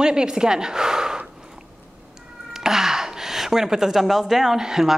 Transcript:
When it beeps again, we're gonna put those dumbbells down, and my